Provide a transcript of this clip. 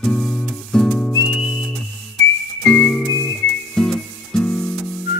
(no speech)